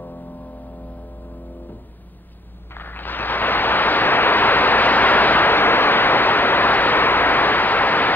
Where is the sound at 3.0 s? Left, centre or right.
Left.